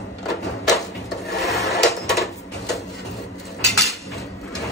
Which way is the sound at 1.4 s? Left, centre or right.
Centre.